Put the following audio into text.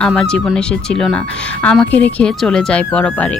আমার জীবনে সে ছিল না, আমাকে রেখে চলে যায় পরপারে।